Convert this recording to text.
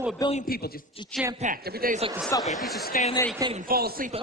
A billion people just jam-packed. Every day is like the subway. Everybody's just standing there. You can't even fall asleep.